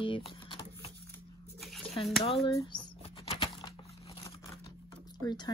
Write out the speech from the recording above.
$10. Return.